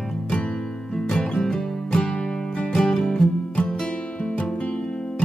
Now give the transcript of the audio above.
(no speech)